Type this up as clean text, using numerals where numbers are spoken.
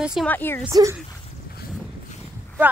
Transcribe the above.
See my ears. Bro,